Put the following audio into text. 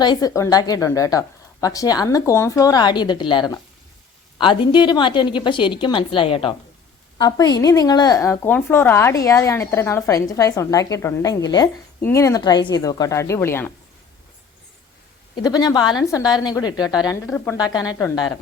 Fries ഉണ്ടാക്കിയിട്ടുണ്ട് കേട്ടോ. പക്ഷേ അന്ന് കോൺഫ്ലോർ ആഡ് ചെയ്തിട്ടില്ലായിരുന്നു. അതിന്റെ ഒരു മാറ്റം എനിക്കിപ്പോൾ ശരിക്കും മനസ്സിലായി കേട്ടോ. അപ്പോൾ ഇനി നിങ്ങൾ കോൺഫ്ലോർ ആഡ് ചെയ്യാതെയാണ് ഇത്രയും നാൾ ഫ്രഞ്ച് ഫ്രൈസ് ഉണ്ടാക്കിയിട്ടുണ്ടെങ്കിൽ ഇങ്ങനെ ഒന്ന് ട്രൈ ചെയ്ത് നോക്കാം കേട്ടോ, അടിപൊളിയാണ്. ഇതിപ്പോൾ ഞാൻ ബാലൻസ് ഉണ്ടായിരുന്നേ കൂടി ഇട്ടു കേട്ടോ. 2 ട്രിപ്പ് ഉണ്ടാക്കാനായിട്ടുണ്ടായിരുന്നു.